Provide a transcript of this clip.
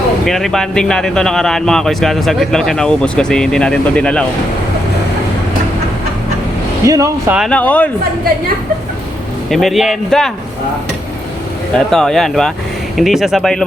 Pinaribanding natin to nakaraan mga koys, kaso saglit lang siya naubos kasi hindi natin to dinala oh. Yun oh, sana all. Saan kanya? Eh, merienda. Ito, yan, di ba? Hindi siya sabay.